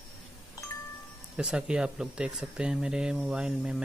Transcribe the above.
जैसा कि आप लोग देख सकते हैं मेरे मोबाइल में।